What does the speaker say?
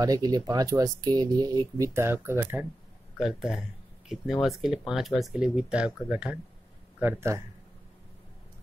के लिए 5 वर्ष के लिए एक वित्त आयोग का गठन करता है। कितने वर्ष के लिए? 5 वर्ष के लिए वित्त आयोग का गठन करता है।